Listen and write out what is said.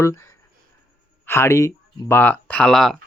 হাঁড়ি বা থালা।